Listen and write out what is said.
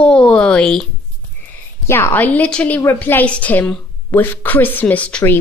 Yeah, I literally replaced him with Christmas tree.